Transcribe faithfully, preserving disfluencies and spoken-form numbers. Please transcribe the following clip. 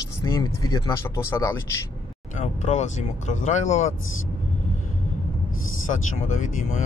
Snimit, vidjet na šta to sada liči. Evo, prolazimo kroz Rajlovac. Sad ćemo da vidimo.